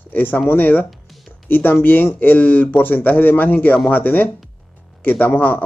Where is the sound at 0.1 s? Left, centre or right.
Left.